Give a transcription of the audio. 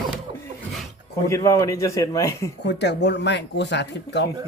คุณคิดว่าวันนี้จะเสร็จไหม ขุดจากบนไม่กูสาธิตก๊อฟ